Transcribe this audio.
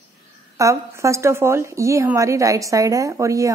अब first of all ये हमारी राइट साइड है और ये।